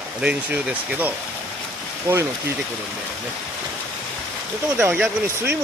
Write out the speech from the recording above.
練習ですけど、こういうの聞いてくるんでね。で、ともちゃんは逆にスイム。